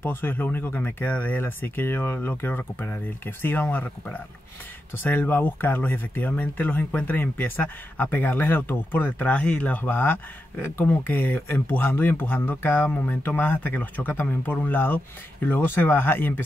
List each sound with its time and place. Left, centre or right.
0.0 s speech: left